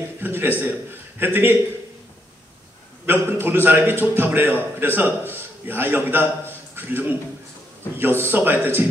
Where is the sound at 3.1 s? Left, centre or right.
Right.